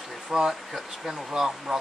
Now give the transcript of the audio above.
To the front, cut the spindles off, brought